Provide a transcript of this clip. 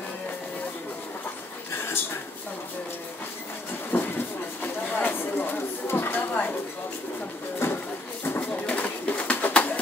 Давай, сынок, сынок, давай.